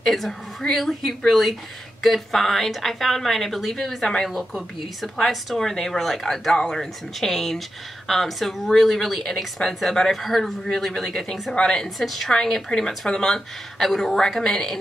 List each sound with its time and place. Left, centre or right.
0.0 s speech: centre
5.3 s speech: centre
11.5 s speech: centre